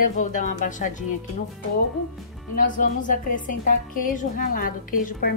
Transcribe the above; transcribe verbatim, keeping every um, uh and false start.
Eu vou dar uma baixadinha aqui no fogo e nós vamos acrescentar queijo ralado, queijo parmesão.